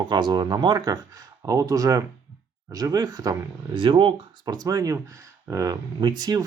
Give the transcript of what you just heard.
Показували на марках, а от уже живих там зірок, спортсменів, митців.